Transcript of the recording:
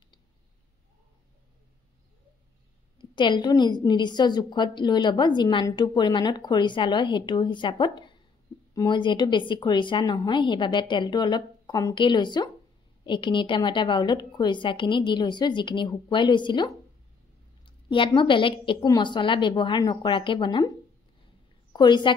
তেলটো নিৰ্দিষ্ট জোখত লৈ ল'ব, যিমানটো পৰিমাণত খৰিচা লয় সেইটো হিচাপত। মই যিহেতু বেছি খৰিচা নহয়, সেইবাবে তেলটো অলপ কমকৈ লৈছোঁ। এইখিনিতে মই এটা বাউলত খৰিচাখিনি দি লৈছোঁ, যিখিনি শুকুৱাই লৈছিলোঁ। ইয়াত মই বেলেগ একো মছলা ব্যৱহাৰ নকৰাকৈ বনাম। খৰিচা।